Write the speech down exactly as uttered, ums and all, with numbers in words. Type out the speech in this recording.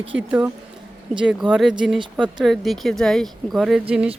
দেখি তো যে ঘরের জিনিসপত্রের দিকে যাই, ঘরের জিনিস।